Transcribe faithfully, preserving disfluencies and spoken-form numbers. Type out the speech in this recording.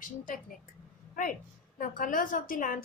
Technique. Right. Now, colors of the